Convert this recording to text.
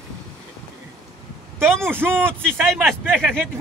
Tamo junto, se sair mais peixe a gente